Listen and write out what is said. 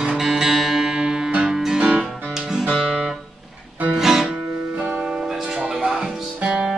Let's try the Martins.